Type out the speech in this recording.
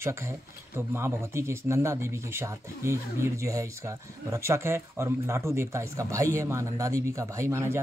रक्षक है। तो माँ भगवती के नंदा देवी के साथ ये वीर जो है इसका रक्षक है और लाटू देवता इसका भाई है, माँ नंदा देवी का भाई माना जाता।